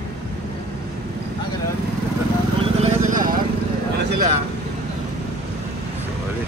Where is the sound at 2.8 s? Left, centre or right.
Right.